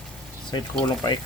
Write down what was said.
ใส่ถั่วลงไป